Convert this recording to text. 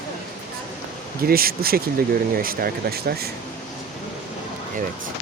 Giriş bu şekilde görünüyor işte arkadaşlar. Evet.